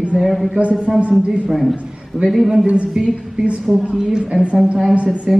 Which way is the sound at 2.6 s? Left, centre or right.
Right.